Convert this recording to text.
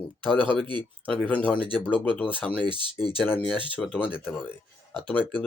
তাহলে হবে কি, তোমরা বিভিন্ন ধরনের যে ব্লগগুলো তোমার সামনে এই চ্যানেল নিয়ে আসি সেগুলো তোমরা দেখতে পাবে। আর তোমরা কিন্তু।